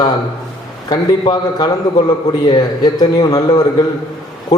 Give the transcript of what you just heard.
கண்டிப்பாக கலந்து கொள்ளக்கூடிய எத்தனையோ நல்லவர்கள்.